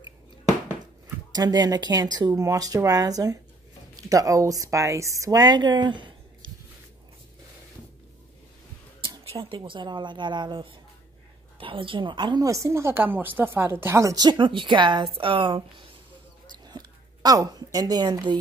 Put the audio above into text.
And then the Cantu moisturizer. The Old Spice Swagger. I'm trying to think, was that all I got out of Dollar General? I don't know. It seemed like I got more stuff out of Dollar General, you guys. Oh, and then the